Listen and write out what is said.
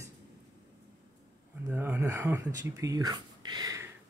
On the GPU.